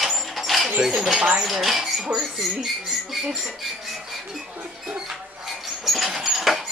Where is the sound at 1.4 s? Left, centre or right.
Centre.